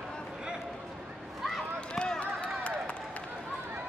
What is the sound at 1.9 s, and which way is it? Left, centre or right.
Run, centre.